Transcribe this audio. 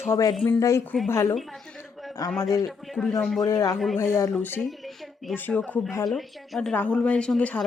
সব অ্যাডমিনরাই খুব ভালো। আমাদের 20 নম্বরে রাহুল ভাই আর লুসিও খুব ভালো। বাট রাহুল ভাইয়ের সঙ্গে সারা।